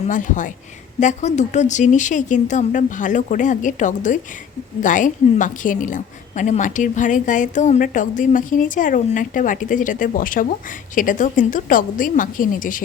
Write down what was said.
হয়। দেখো দুটো জিনিসেই কিন্তু আমরা ভালো করে আগে টক দই গায়ে মাখিয়ে নিলাম, মানে মাটির ভাঁড়ের গায়ে তো আমরা টক দই মাখিয়ে নিয়েছি, আর অন্য একটা বাটিতে যেটাতে বসাবো সেটাতেও কিন্তু টক দই মাখিয়ে নিয়েছি।